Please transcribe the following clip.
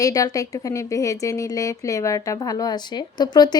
এই ডালটা একটুখানি ভেজে নিলে ফ্লেভারটা ভালো আসে। তো প্রতি